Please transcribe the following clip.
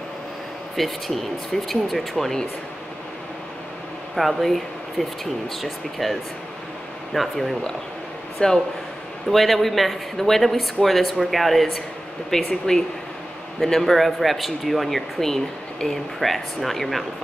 15s. 15s or 20s. Probably 15s just because not feeling well. So the way that we score this workout is basically the number of reps you do on your clean and press, not your mountain climb.